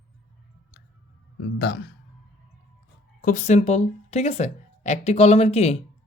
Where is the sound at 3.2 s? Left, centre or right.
Left.